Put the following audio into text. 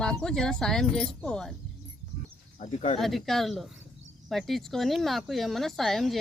మాకు జర సాయం చేసి పోవాలి. అధికారులు పట్టించుకొని మాకు ఏమైనా సాయం.